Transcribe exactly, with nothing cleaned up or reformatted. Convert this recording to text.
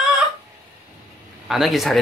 안 하길 잘했.